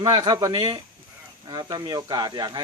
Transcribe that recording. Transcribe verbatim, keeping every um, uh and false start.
มากครับวันนี้ นะครับถ้ามีโอกาสอยากให้